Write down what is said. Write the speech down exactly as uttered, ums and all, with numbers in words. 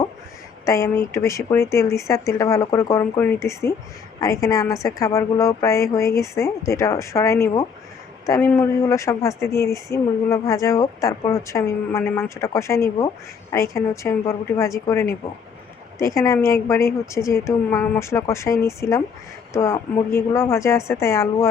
তাই আমি একটু বেশি করে তেল দিচ্ছি আর তেলটা ভালো করে গরম করে নিতেছি। আর এখানে আনাসের খাবারগুলোও প্রায় হয়ে গেছে, তো এটা সরাই নিব। তো আমি মুরগিগুলো সব ভাজতে দিয়ে দিচ্ছি, মুরগিগুলো ভাজা হোক, তারপর হচ্ছে আমি মানে মাংসটা কষাই নিব। আর এখানে হচ্ছে আমি বরবটি ভাজি করে নিব। তো এখানে আমি একবারেই হচ্ছে যেহেতু মশলা কষাই নিছিলাম, তো মুরগিগুলো ভাজা আছে, তাই আলু।